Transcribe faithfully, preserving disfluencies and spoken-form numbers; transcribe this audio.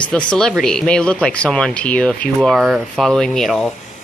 The celebrity may look like someone to you if you are following me at all.